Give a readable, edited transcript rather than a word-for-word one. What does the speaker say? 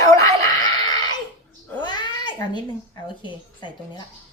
เอาลายลายว้ายเอานิดนึงเอาโอเค ใส่ตรงนี้ละ